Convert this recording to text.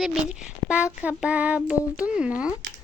Bir bal kabağı buldun mu?